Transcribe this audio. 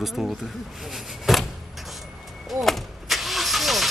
Використовувати. О,